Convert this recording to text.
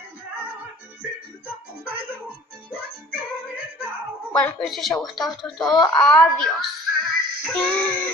Bueno, espero que os haya gustado. Esto es todo. Adiós.